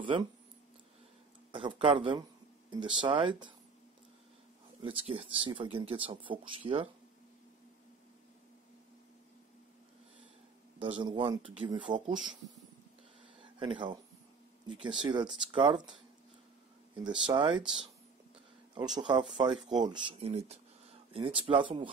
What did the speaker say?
Of them. I have carved them in the side. Let's see if I can get some focus here. Doesn't want to give me focus. Anyhow, you can see that it's carved in the sides. I also have 5 holes in it. In each platform.